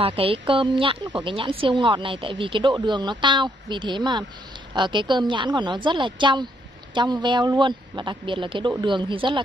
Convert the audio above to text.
Và cái cơm nhãn của cái nhãn siêu ngọt này, tại vì cái độ đường nó cao, vì thế mà cái cơm nhãn của nó rất là trong, trong veo luôn, và đặc biệt là cái độ đường thì rất là.